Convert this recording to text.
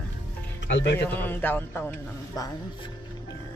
Alberta Ito yung downtown ng Banff. Yan.